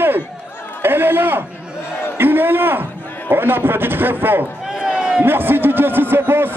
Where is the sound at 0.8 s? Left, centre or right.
Right.